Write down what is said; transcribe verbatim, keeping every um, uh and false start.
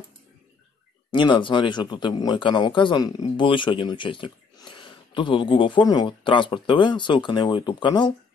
Не надо смотреть, что тут и мой канал указан. Был еще один участник. Тут вот в Google форме, вот Транспорт ТВ, ссылка на его YouTube канал.